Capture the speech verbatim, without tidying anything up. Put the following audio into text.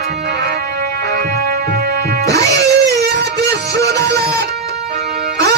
भैया सुनल।